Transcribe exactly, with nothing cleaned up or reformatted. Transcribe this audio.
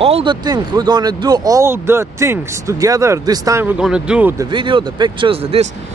All the things, we're gonna do all the things together. This time we're gonna do the video, the pictures, the this.